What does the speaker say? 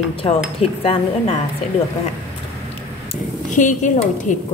Mình chờ thịt ra nữa là sẽ được các bạn. Khi cái nồi thịt của